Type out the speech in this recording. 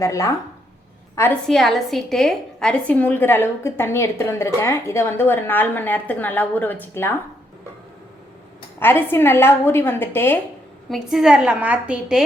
வந்துடலாம். அரிசியை அலசிட்டு அரிசி மூழ்கிற அளவுக்கு தண்ணி எடுத்துகிட்டு வந்திருக்கேன். இதை வந்து ஒரு 4 மணி நேரத்துக்கு நல்லா ஊற வச்சுக்கலாம். அரிசி நல்லா ஊறி வந்துட்டு மிக்சி ஜாரில் மாற்றிட்டு.